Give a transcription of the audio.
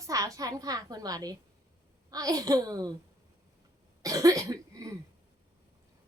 สาวฉันค่ะเพิ่นว่าเด้ อ้าย